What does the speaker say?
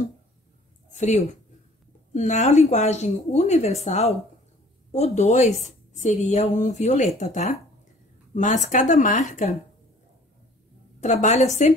Frio. Na linguagem universal, o 2 seria um violeta, tá? Mas cada marca trabalha sempre.